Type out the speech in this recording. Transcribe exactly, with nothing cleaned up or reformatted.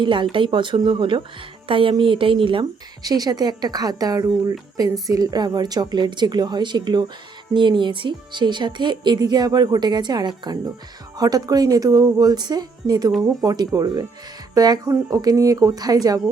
লালটাই পছন্দ হলো, তাই আমি এটাই নিলাম। সেই সাথে একটা খাতা, rule, pencil, rubber, chocolate যেগুলো হয় সেগুলো নিয়ে নিয়েছি। সেই সাথে এদিকে আবার ঘটে গেছে আর এক কাণ্ড। হঠাৎ করেই নেতুবাবু বলছে নেতুবাবু পটি করবে। তো এখন ওকে নিয়ে কোথায় যাব?